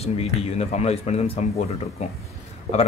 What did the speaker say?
VDU இந்த formula use பண்ணி தான் சம் போட்டுட்ருக்கோம். அப்புறம்.